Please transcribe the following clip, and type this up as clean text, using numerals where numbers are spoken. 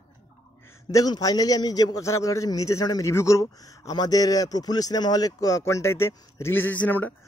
দেখুন, ফাইনালি আমি যে কথাটা বলা হচ্ছে, মির্জা সিনেমাটা আমি রিভিউ করবো। আমাদের প্রফুল্ল সিনেমা হলে কন্টাইতে রিলিজ হয়েছে সিনেমাটা।